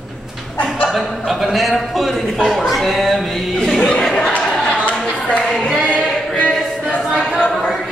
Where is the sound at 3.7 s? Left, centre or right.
Centre.